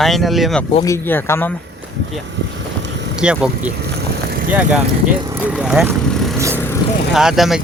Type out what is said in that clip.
Finally અમે પોગી ગયા કામામાં. ક્યાં? ક્યાં પોગી ગયા? ક્યાં ગામ કે? હે, આ તમે.